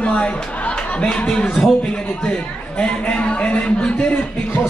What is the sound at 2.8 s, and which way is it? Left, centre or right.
A man's voice, left.